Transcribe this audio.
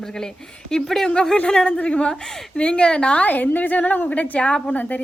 இப்படி உங்கள் வீட்டில் நடந்திருக்குமா? நீங்கள் நான் எந்த விஷயம்னாலும் உங்ககிட்ட பண்ணுவேன்.